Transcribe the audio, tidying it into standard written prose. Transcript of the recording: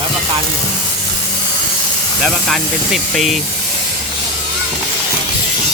แล้วประกันเป็น10 ปี